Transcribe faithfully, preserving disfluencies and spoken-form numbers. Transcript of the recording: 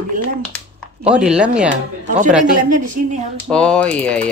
Dilem. Oh, dilem ya? Oh, berarti Harusnya ngelemnya di sini harusnya. Oh iya iya.